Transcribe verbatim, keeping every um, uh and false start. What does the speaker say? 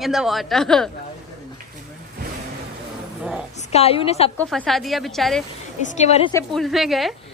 In the water. स्कायू ने सबको फंसा दिया बेचारे, इसके वजह से पूल में गए।